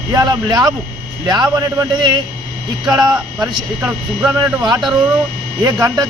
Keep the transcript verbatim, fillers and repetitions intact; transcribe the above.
ఇవాళ lab lab అనేటువంటిది ఇక్కడ పరిశ ఇక్కడ శుభ్రమైన వాటరు ఏ గంట.